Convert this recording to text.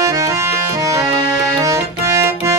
(no speech)